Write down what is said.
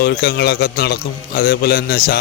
ഒരുക്കങ്ങളൊക്കെ നടക്കും. അതേപോലെ തന്നെ.